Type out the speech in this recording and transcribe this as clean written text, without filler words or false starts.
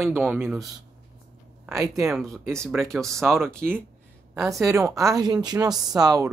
Indominus. Aí temos esse Brachiosauro aqui. Seria um Argentinossauro.